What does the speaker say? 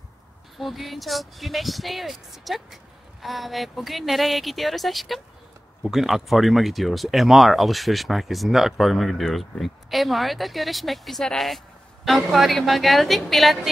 Bugün çok güneşli ve sıcak. Ve bugün nereye gidiyoruz aşkım? Bugün akvaryuma gidiyoruz. Emaar alışveriş merkezinde akvaryuma gidiyoruz bugün. Emaar'da görüşmek üzere. Akvaryuma geldik. Bilet.